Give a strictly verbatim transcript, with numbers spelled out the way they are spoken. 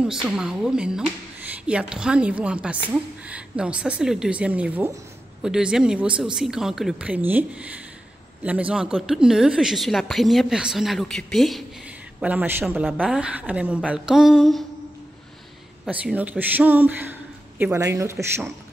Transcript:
Nous sommes en haut maintenant. Il y a trois niveaux en passant. Donc ça, c'est le deuxième niveau. Au deuxième niveau, c'est aussi grand que le premier. La maison est encore toute neuve. Je suis la première personne à l'occuper. Voilà ma chambre là-bas avec mon balcon. Voici une autre chambre. Et voilà une autre chambre.